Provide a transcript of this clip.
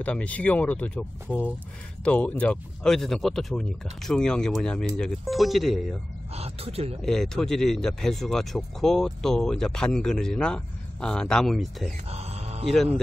그다음에 식용으로도 좋고 또 이제 어디든 꽃도 좋으니까. 중요한 게 뭐냐면 이제 그 토질이에요. 아, 토질요? 예, 토질이 이제 배수가 좋고 또 이제 반그늘이나 나무 밑에 이런.